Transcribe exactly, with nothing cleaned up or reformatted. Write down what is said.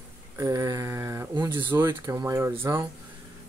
É, um dezoito, que é o maiorzão.